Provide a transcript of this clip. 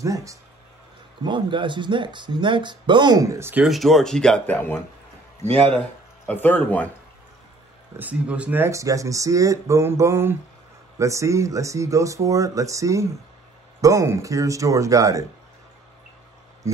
Next. Come on, guys. Who's next? Who's next? Boom! It's Curious George. He got that one. Let me add a third one. Let's see who goes next. You guys can see it. Boom, boom. Let's see. Let's see who goes for it. Let's see. Boom. Curious George got it.